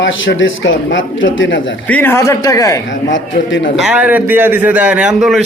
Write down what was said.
500 discount, মাত্র 3000। 3000 টাকায়? হ্যাঁ, মাত্র 3000। আরে দিয়া দিছে দেন। আন্দোলন।